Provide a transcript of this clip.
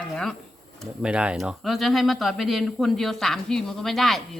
แล้ว ไม่ได้เนาะ เราจะให้มาต่อยไปเรียนคนเดียวสามที่มันก็ไม่ได้